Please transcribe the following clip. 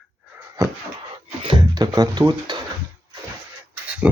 Так, а тут.